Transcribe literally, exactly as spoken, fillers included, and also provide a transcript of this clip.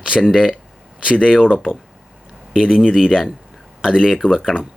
അച്ഛന്റെ ചിതയോടൊപ്പം എരിഞ്ഞു തീരാൻ അതിലേക്ക് വെക്കണം.